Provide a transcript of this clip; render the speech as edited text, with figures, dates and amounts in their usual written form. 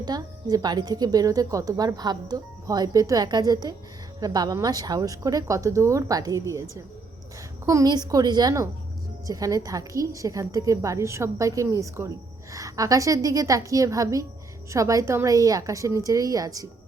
যে বাড়ি থেকে বেরোতে কতবার ভাবতো, ভয় পেতো একা যেতে, আর বাবা মা সাহস করে কত দূর পাঠিয়ে দিয়েছে। খুব মিস করি জানো, যেখানে থাকি সেখান থেকে বাড়ির সবাইকে মিস করি। আকাশের দিকে তাকিয়ে ভাবি, সবাই তো আমরা এই আকাশের নিচেই আছি।